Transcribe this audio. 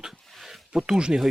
Потужний.